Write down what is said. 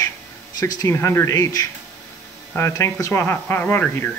1600H tankless hot water heater.